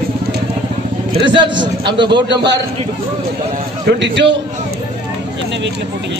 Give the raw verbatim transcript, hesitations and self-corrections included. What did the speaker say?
Results on the board number twenty two. என்ன வீட்டில் போட்டீங்க?